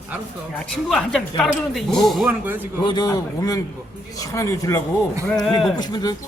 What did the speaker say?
알았어. 야, 친구가 한 잔 따라주는데 이거. 뭐 하는 거야 지금? 저 오면 시원한 거 주려고. 그래. 우리 먹고 싶은 대로.